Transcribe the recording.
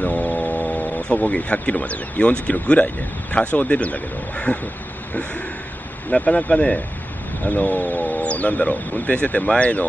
走行距離100キロまでね、40キロぐらいね、多少出るんだけど、なかなかね、なんだろう、運転してて前の